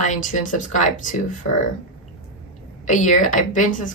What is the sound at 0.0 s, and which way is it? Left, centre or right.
Speech, left.